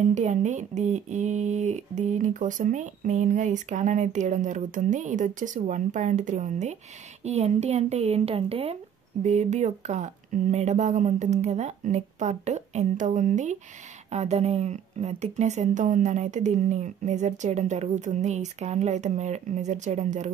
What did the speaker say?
NT అండి. దీనికోసమే మెయిన్గా ఈ స్కాన్ అనేది తీయడం జరుగుతుంది. ఇది వచ్చేసి 1.3 ఉంది. ఈ ఎన్టీ అంటే ఏంటంటే బేబీ యొక్క మెడ భాగం ఉంటుంది కదా, నెక్ పార్ట్ ఎంత ఉంది, దాని థిక్నెస్ ఎంత ఉందని అయితే దీన్ని మెజర్ చేయడం జరుగుతుంది. ఈ స్కాన్లో అయితే మెజర్ చేయడం జరుగుతుంది.